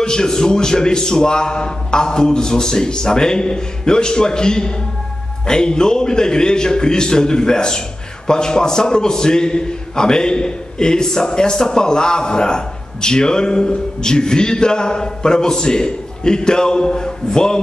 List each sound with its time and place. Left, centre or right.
0.0 s a man's voice: centre